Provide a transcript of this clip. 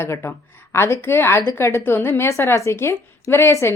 விலகட்டும். அதுக்கு அடுத்து வந்து மேசராசிக்கு விரயசனி.